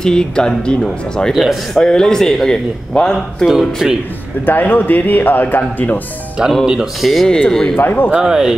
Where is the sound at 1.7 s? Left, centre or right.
Centre.